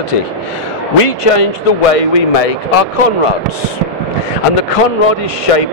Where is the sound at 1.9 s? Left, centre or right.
Left.